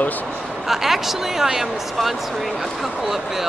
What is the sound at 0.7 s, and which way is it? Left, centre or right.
Speech, centre.